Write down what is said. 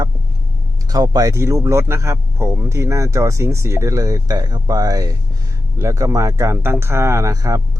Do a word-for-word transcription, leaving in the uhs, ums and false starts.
เข้าไปที่รูปรถนะครับ ผมที่หน้าจอ SYNC สี่ได้เลย แตะเข้าไป แล้วก็มาการตั้งค่านะครับ